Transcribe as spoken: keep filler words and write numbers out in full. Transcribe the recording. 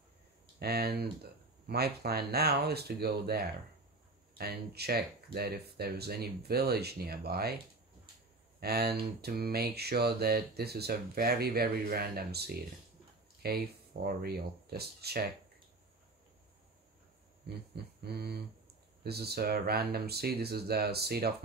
And my plan now is to go there and check that if there is any village nearby, and to make sure that this is a very, very random seed. Okay, for real, just check. Mm-hmm. This is a random seed. This is the seed of